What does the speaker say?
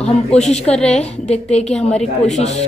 हम कोशिश कर रहे हैं, देखते हैं कि हमारी कोशिश।